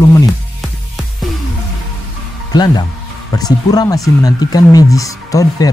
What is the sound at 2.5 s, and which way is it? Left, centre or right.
Speech, centre.